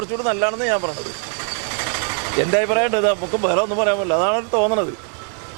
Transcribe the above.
കുറച്ചുകൂടി നല്ലതാണെന്ന് ഞാൻ പറഞ്ഞത്. എന്റെ അഭിപ്രായം ഇത്. നമുക്ക് വേറെ ഒന്നും പറയാൻ പറ്റില്ല, അതാണ് തോന്നണത്.